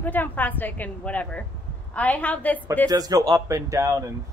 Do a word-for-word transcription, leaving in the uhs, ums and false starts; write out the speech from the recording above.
Put down plastic and whatever. I have this, this But it does go up and down and...